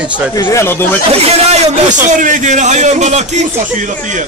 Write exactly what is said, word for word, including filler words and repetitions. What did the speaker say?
Eladom egy Oké, álljon be a sor végére, ha jön valaki. húszas írat ilyen.